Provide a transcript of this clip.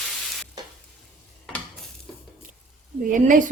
இந்த எண்ணெய்.